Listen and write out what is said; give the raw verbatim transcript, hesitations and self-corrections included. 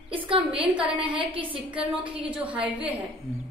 इसका मेन कारण है कि सीकर नोखी की जो हाईवे है।